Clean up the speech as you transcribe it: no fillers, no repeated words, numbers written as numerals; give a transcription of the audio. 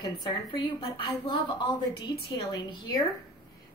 Concern for you, but I love all the detailing here.